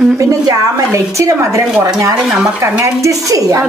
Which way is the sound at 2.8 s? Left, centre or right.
Right.